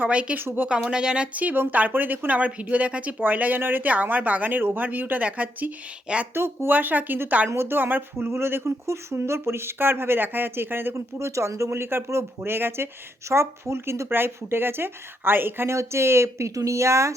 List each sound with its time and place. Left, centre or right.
0.0 s speech: right
0.3 s speech: right
0.9 s speech: centre
6.3 s speech: right
6.7 s speech: right
7.5 s speech: right
10.9 s speech: right
11.8 s speech: right
16.6 s speech: right